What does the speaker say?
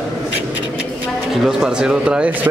Aquí los parceros otra vez.